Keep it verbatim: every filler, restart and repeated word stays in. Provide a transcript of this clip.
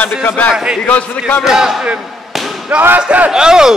Time to come back. He goes for the cover. No, Aston! Oh!